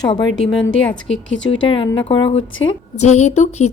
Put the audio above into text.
সবার ডিমান্ডে আজকে খিচুড়িটা রান্না করা হচ্ছে। যেহেতু।